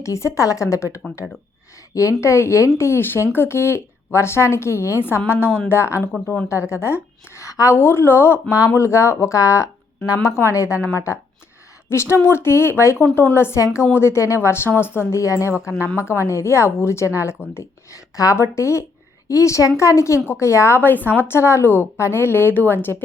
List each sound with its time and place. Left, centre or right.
0.0 s a woman's voice: left
7.8 s a woman's voice: left